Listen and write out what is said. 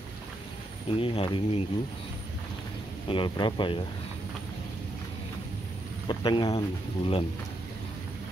Ini hari Minggu, tanggal berapa ya? Pertengahan bulan.